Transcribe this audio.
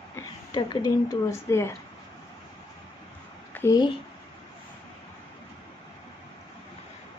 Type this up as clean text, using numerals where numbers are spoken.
Tuck it in towards there. Okay.